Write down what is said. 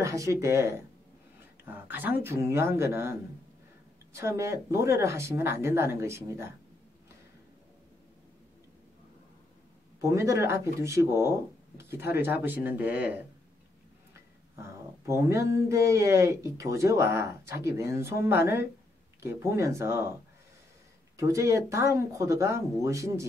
하실 때 가장 중요한 거는 처음에 노래를 하시면 안 된다는 것입니다. 보면대를 앞에 두시고 기타를 잡으시는데 보면대의 이 교재와 자기 왼손만을 이렇게 보면서 교재의 다음 코드가 무엇인지.